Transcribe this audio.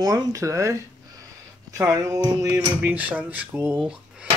Alone today. Kyle and Liam have been sent to school.